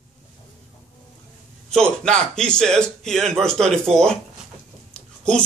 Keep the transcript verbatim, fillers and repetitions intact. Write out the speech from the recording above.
So now he says here in verse thirty-four, whosoever